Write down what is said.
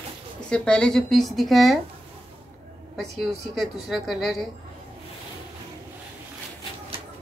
इससे पहले जो पीच दिखा है बस ये उसी का दूसरा कलर है।